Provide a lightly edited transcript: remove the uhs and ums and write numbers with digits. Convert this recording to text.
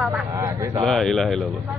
Nah, gitu. La ilaha illallah.